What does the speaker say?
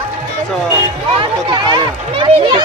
So, foti fali.